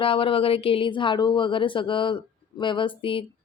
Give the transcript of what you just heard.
वगैरे केली, झाडू वगैरे सगळं व्यवस्थित.